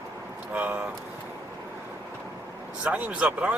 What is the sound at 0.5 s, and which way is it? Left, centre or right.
Speech, right.